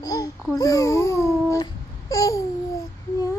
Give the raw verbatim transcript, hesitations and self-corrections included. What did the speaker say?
Kulot.